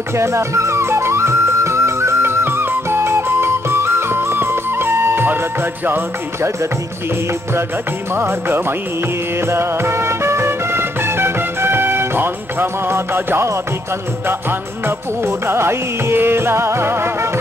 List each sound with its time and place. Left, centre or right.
0.1 s music: right
8.1 s music: right
14.9 s music: right